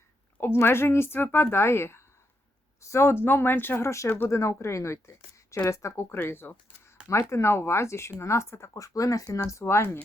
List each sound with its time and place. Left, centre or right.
0.3 s speech: left
3.8 s a woman's voice: left
6.1 s speech: left
7.1 s a woman's voice: left
9.0 s speech: left